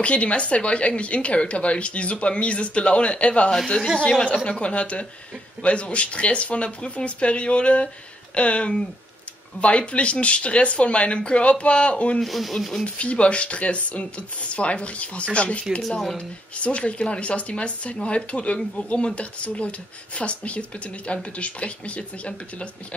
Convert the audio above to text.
Okay, die meiste Zeit war ich eigentlich in Character, weil ich die super mieseste Laune ever hatte, die ich jemals auf einer Con hatte. Weil so Stress von der Prüfungsperiode, weiblichen Stress von meinem Körper und Fieberstress. Und es war einfach, ich war so schlecht Kam viel gelaunt. Zusammen. Ich so schlecht gelaunt. Ich saß die meiste Zeit nur halbtot irgendwo rum und dachte so: Leute, fasst mich jetzt bitte nicht an, bitte sprecht mich jetzt nicht an, bitte lasst mich.